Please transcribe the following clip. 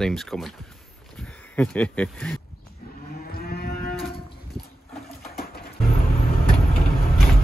Name's coming.